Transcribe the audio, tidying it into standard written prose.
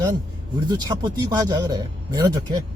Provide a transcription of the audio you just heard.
우리도 차포 띄고 하자 그래. 매너 좋게.